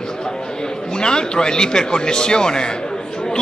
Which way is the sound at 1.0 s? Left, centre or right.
Left.